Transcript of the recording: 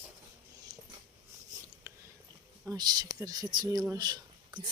Ay çiçekleri, petunyalar.